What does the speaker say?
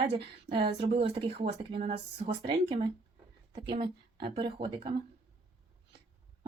Зробили ось такий хвостик. Він у нас з гостренькими такими переходиками.